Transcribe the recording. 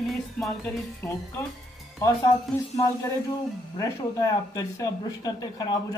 लिए इस्तेमाल करें सोप का, और साथ में इस्तेमाल करें जो ब्रश होता है आपका, जिसे आप ब्रश करते खराब हो।